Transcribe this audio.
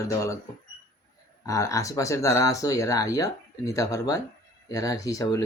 দেওয়া লাগবে। আর আশেপাশের যারা আছো এরা আইয়া নিতে পারবাই, এরা হিসাব হইল।